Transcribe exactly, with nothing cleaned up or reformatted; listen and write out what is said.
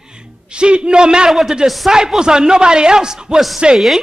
She, no matter what the disciples or nobody else was saying,